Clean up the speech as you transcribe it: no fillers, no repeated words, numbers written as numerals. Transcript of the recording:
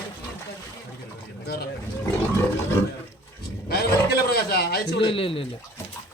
കയറ് വലിക്കല്ലേ പ്രകാശ, അയച്ചു. ഇല്ല ഇല്ല ഇല്ല ഇല്ല.